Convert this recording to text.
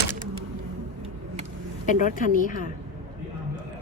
เป็นรถคันนี้ค่ะ